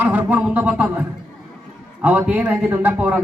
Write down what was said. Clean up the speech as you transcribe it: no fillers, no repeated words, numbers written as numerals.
ಹರ್ಕೊಂಡು ಮುಂದೆ ಬರ್ತದ. ಅವತ್ತೇನು ಅಂಜಿ ದುಂಡಪ್ಪ ಅವರ.